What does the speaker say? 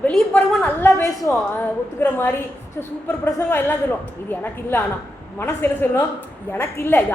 வெளிப்புறமா நல்லா பேசுவோம், ஒத்துக்கிற மாதிரி சூப்பர் பிரசங்கம் எல்லாம் சொல்லுவோம். இது எனக்கு இல்லை. ஆனால் மனசு என்ன சொல்லும்? எனக்கு இல்லை.